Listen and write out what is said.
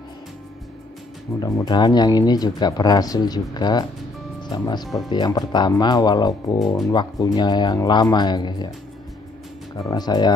Mudah-mudahan yang ini juga berhasil juga, sama seperti yang pertama, walaupun waktunya yang lama ya guys ya. Karena saya